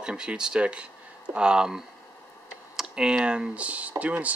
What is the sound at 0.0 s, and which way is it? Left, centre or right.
Speech, centre.